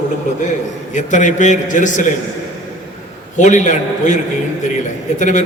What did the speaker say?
சொல்லும்போது எத்தனை பேர் ஜெருசலேம் ஹோலி லேண்ட் போயிருக்கீங்கன்னு தெரியல. எத்தனை பேர்?